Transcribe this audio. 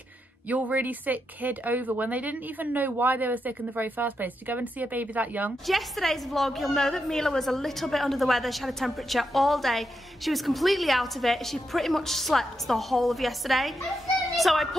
You're really sick kid over when they didn't even know why they were sick in the very first place. To go and see a baby that young. Yesterday's vlog, you'll know that Mila was a little bit under the weather. She had a temperature all day. She was completely out of it. She pretty much slept the whole of yesterday. So I put